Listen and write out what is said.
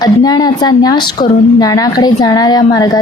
अज्ञानाचा नाश करून ज्ञानाकडे जाणाऱ्या मार्गात.